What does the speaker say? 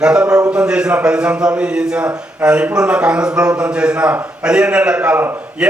గత ప్రభుత్వం చేసిన 10 సంవత్సరాలు, ఇప్పుడున్న కాంగ్రెస్ ప్రభుత్వం చేసిన 15 నెలల కాలం ఏ